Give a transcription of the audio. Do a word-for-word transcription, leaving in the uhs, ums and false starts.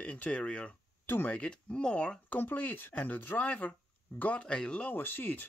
Interior to make it more complete. And the driver got a lower seat.